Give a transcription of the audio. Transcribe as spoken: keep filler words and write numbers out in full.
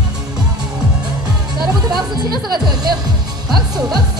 자, 여러분들 박수 치면서 같이 갈게요. 박수, 박수.